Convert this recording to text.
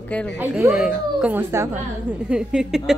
Como estaba.